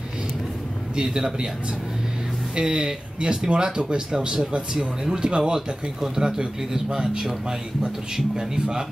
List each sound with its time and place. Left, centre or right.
0.9 s speech: centre
2.5 s speech: right
4.7 s speech: centre
8.4 s speech: centre